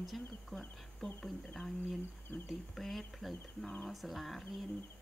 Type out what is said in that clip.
អញ្ចឹងគឺគាត់ពោពេញទៅដោយមានមន្ទីរពេទ្យ ផ្លូវថ្នល់ សាលារៀន។